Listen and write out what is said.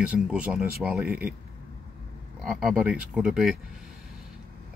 And goes on as well. I bet it's going to be.